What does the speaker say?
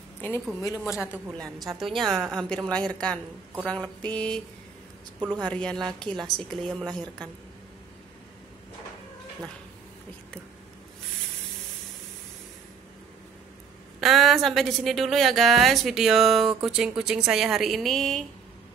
Ini Bumil umur 1 bulan, satunya hampir melahirkan, kurang lebih 10 harian lagi lah si Cleo melahirkan. Nah, begitu. Nah, sampai di sini dulu ya guys video kucing-kucing saya hari ini.